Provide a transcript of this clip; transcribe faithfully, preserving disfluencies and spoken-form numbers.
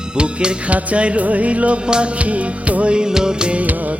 বুকের খাঁচায় রইল পাখি হইল রে।